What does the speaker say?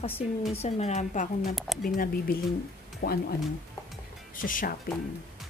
Kasi minsan marami pa akong binabibiling kung ano-ano sa shopping.